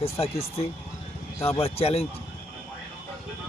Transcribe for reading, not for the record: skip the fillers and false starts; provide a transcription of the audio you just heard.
খিস্তা খিস্তি, তারপর চ্যালেঞ্জ।